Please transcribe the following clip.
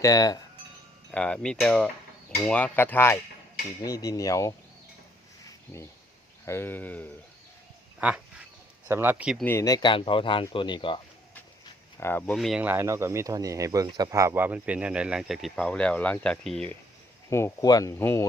แต่หัวกระท้ายที่มีดินเหนียว นี่ เออ อ่ะ สำหรับคลิปนี้ในการเผาถ่านตัวนี้ก็บ่มีหยังหลายเนาะก็มีเท่านี้ให้เบิ่งสภาพว่ามันเป็นจั่งใดหลังจากที่เผาแล้ว หลังจากที่ ฮูควันฮู